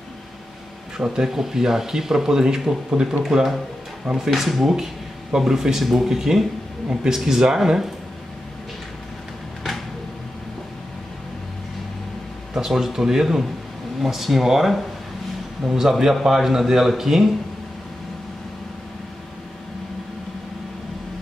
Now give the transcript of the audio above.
Deixa eu até copiar aqui para a gente poder procurar lá no Facebook. Vou abrir o Facebook aqui, vamos pesquisar, né? Sol de Toledo, uma senhora. Vamos abrir a página dela aqui.